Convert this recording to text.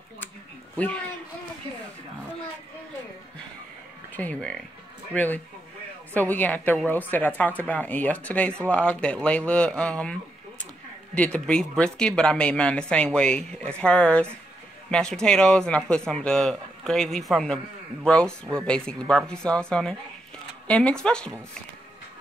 We January, really. So we got the roast that I talked about in yesterday's vlog that Layla did the beef brisket, but I made mine the same way as hers. Mashed potatoes, and I put some of the gravy from the roast, well, basically barbecue sauce on it, and mixed vegetables.